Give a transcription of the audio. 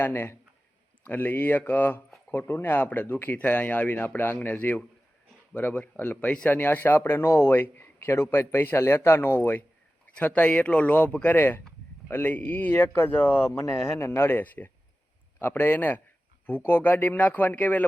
આને. એટલે એ એક ખોટું ને આપણે દુઃખી થાય અહીંયા આવીને આપણે આંગણે જીવ, બરાબર. એટલે પૈસાની આશા આપણે ન હોય, ખેડૂત પાસે પૈસા લેતા ન હોય, છતાંય એટલો લોભ કરે, એટલે એ એક જ મને હે ને નડે છે. આપણે એને ભૂકો ગાડીમાં નાખવાની કેવી એટલે.